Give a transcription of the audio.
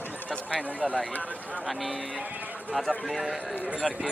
नुकताच फायनल झाला आहे आणि आज आपले लाडके.